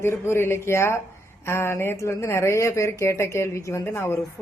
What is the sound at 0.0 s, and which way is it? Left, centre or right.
A man's voice, left.